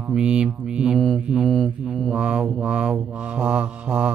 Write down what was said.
Mim, Nun, Nun, Waw, Waw, Ha, Ha.